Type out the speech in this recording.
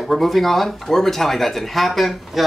We're moving on. We're pretending like that didn't happen.